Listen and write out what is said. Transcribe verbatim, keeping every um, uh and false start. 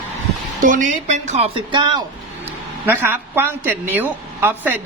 ตัวนี้เป็นขอบ สิบเก้า นะครับ กว้าง เจ็ด นิ้ว ออฟเซ็ต